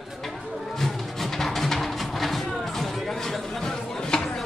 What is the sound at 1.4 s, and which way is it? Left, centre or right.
Music, centre.